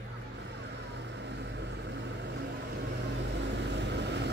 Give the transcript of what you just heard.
(no speech)